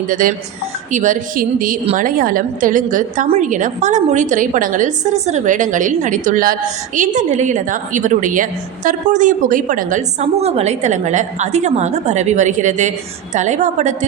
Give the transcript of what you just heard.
இவர் ஹிந்தி, மலையாளம், தெலுங்கு, தமிழ் என பல மொழி திரைப்படங்களில் சிறு சிறு வேடங்களில் நடித்துள்ளார். இந்த நிலையில தான் இவருடைய தற்போதைய புகைப்படங்கள் சமூக வலைத்தளங்களை அதிகமாக பரவி வருகிறது. தலைவா படத்தில்.